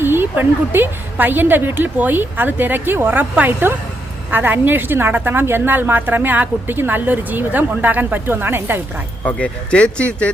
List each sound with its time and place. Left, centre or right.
0.0 s a woman's voice: right
9.2 s speech: left